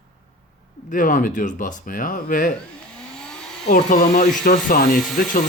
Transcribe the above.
Devam ediyoruz basmaya ve ortalama 3-4 saniye içinde çalışıyor.